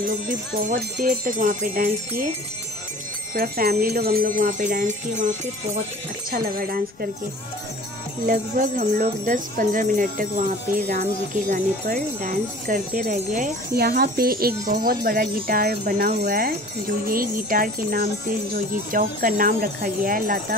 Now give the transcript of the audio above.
लोग भी बहुत देर तक वहाँ पे डांस किए, पूरा फैमिली लोग हम लोग वहाँ पे डांस किए। वहाँ पे बहुत अच्छा लगा डांस करके। लगभग हम लोग 10-15 मिनट तक वहाँ पे राम जी के गाने पर डांस करते रह गए। यहाँ पे एक बहुत बड़ा गिटार बना हुआ है, जो यही गिटार के नाम से जो ये चौक का नाम रखा गया है लाता।